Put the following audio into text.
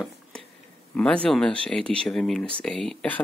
מה זה אומר ש-AT שווה מינוס A? איך